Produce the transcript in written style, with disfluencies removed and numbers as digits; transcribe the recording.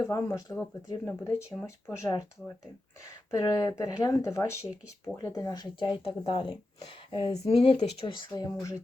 Вам, можливо, потрібно буде чимось пожертвувати, переглянути ваші якісь погляди на життя і так далі, змінити щось в своєму житті.